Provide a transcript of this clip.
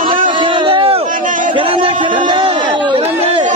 खेलन दे, खेलन दे, खेलन दे।